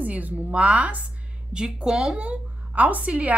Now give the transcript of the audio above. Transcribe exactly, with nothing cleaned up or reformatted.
Mas de como auxiliar.